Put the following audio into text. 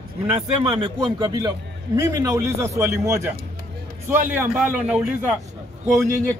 Mnasema amekuwa mkabila. Mimi nauliza swali moja, swali ambalo nauliza kwa unyenyekevu.